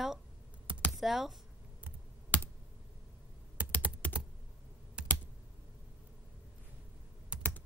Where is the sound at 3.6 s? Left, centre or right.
Centre.